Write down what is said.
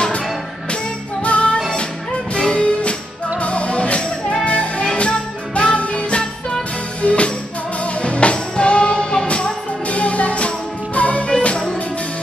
Big blonde and beautiful. There ain't nothing about me that's unsuitable. No one wants a meal that only offers the least.